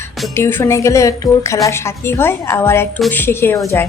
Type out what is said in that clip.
তো টিউশনে গেলে একটু ওর খেলার সাথী হয়, আবার একটু শিখেও যায়।